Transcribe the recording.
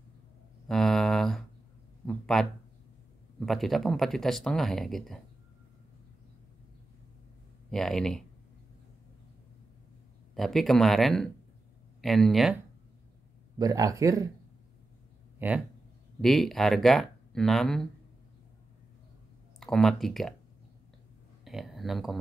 4 juta apa 4 juta setengah ya gitu. Ya ini. Tapi kemarin N-nya berakhir ya di harga 6,3 ya, 6,3.